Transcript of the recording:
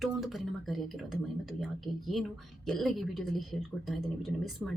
ಎಷ್ಟೊಂದು ಪರಿಣಾಮಕಾರಿಯಾಗಿರುವಂಥ ಮನೆಮದ್ದು ಯಾಕೆ, ಏನು ಎಲ್ಲ ಈ ವಿಡಿಯೋದಲ್ಲಿ ಹೇಳ್ಕೊಡ್ತಾ ಇದ್ದೇನೆ. ವಿಡಿಯೋನ ಮಿಸ್ ಮಾಡಿ.